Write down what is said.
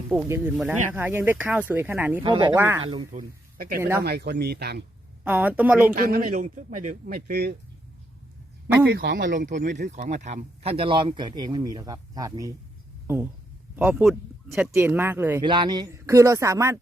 ปลูกอย่างอื่นหมดแล้วนะคะ ยังได้ข้าวสวยขนาดนี้พ่อบอกว่า ทำอะไรต้องมีการลงทุนแล้วเก็บ เนี่ยเนอะ ไว้ทำไมคนมีตังค์ อ๋อต้องมาลงทุน มีตัค์แล้วไม่ลงไม่ดื้อไม่ซื้อ ไม่ซื้อของมาลงทุนไม่ซื้อของมาทำท่านจะรอมันเกิดเองไม่มีแล้วครับ ชาตินี้ โอ้พ่อพูดชัดเจนมากเลย เวลานี้ คือเราสามารถ